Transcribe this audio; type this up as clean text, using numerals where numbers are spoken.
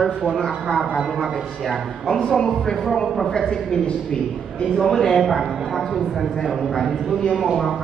Foɔ no akɔ aba no abɛkyia. Wɔn nso wɔn frɛfrɛ wɔn prophetic ministry, nti wɔn na ɛba no, wɔn ato nsansan wɔn ba, nti wɔn nneɛma wɔn akɔ.